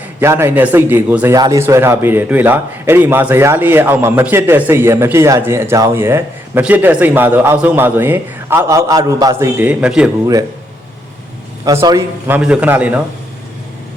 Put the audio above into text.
ရနိုင်တဲ့စိတ်တွေကိုဇယားလေးဆွဲထားပေးတယ်တွေ့လား။အဲ့ဒီမှာဇယားလေးရဲ့အောက်မှာမဖြစ်တဲ့စိတ်ရဲ့မဖြစ်ရခြင်းအကြောင်းရဲ့မဖြစ်တဲ့စိတ်မှာဆိုအောက်ဆုံးမှာဆိုရင်အောက်အောက်အရူပစိတ်တွေမဖြစ်ဘူးတဲ့။ အာ sorry မမဆိုခဏလေးနော်။